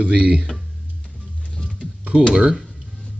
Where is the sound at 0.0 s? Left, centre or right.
Right.